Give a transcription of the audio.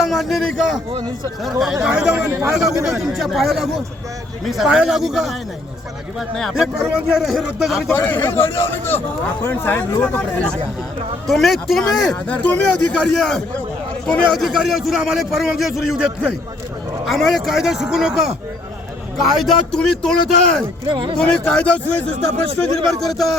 मान्य नाही का? कायदा पाया लागू का तुमच्या? पाया लागू, पाया लागू का? नाही, नाही, नाही, अजिबात नाही. हे परवानगी आहे, हे रद्द झाली तर आपण साहेब लोकप्रतिनिधी आहात. तुम्ही अधिकारी आहे. तुम्ही अधिकारी असून आम्हाला परवानगी असून येऊ देत नाही. आम्हाला कायदा शिकू नका. कायदा तुम्ही तोडत आहे. तुम्ही कायदा सुव्यवस्थेचा प्रश्न निर्माण करत आहे.